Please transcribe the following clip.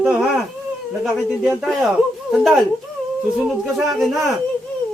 Ito ha, nagkakaintindihan tayo. Sandal, susunod ka sa akin ha.